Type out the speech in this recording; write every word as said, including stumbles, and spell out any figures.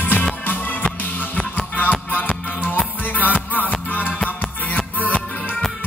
ละทุกทางวันร้องเพลงกลางงานพานกับเสียงเพลง